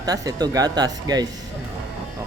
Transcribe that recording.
Gatas, ito gatas guys.